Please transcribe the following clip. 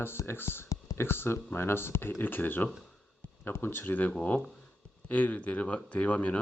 X, x-a 이렇게 되죠. 약분 처리되고 a를 대입하면은.